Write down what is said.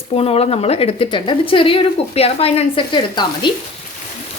സ്പൂണോളം നമ്മൾ എടുത്തിട്ടുണ്ട്. അത് ചെറിയൊരു കുപ്പിയാണ്, അപ്പോൾ അതിനനുസരിച്ച് എടുത്താൽ മതി.